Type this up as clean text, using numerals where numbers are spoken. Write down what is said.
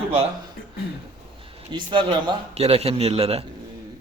YouTube'a, Instagram'a Gereken yerlere.